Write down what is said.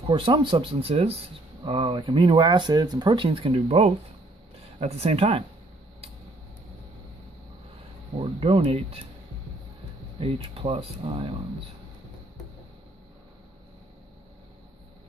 Of course, some substances, like amino acids and proteins, can do both at the same time. Or donate H plus ions.